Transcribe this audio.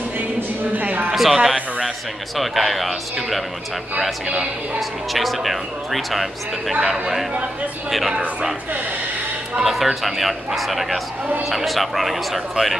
Okay. I saw a guy scuba diving one time harassing an octopus, and he chased it down 3 times. The thing got away and hid under a rock. On the third time, the octopus said, I guess, time to stop running and start fighting.